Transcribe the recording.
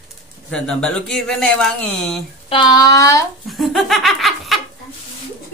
Dan Mbak Luki rene wangi. Tol.